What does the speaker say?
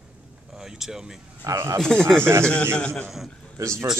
You tell me. I'm asking you. This is the first.